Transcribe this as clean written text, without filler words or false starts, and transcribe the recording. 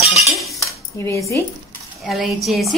కాబట్టి ఇవి వేసి అలా చేసి.